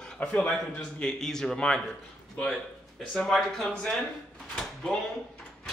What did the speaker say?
I feel like it'll just be an easy reminder. But if somebody comes in, boom.